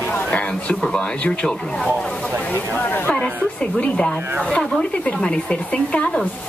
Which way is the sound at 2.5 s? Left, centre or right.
Left.